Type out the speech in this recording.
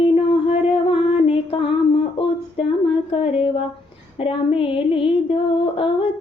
હરવાને કામ ઉત્તમ કરવા, રામે લીધો.